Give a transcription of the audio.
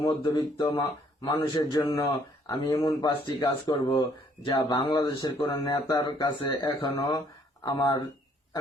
মধ্যবিত্ত মানুষের জন্য আমি এমন পাঁচটি কাজ করব যা বাংলাদেশের কোনো নেতার কাছে এখনো আমার।